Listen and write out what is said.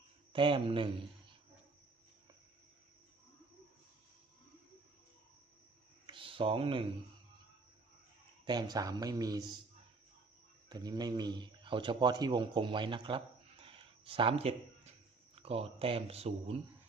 แต้ม1 2 1แต้ม3ไม่มี ตัวนี้ไม่มีเอาเฉพาะที่วงกลมไว้นะครับ37ก็แต้ม0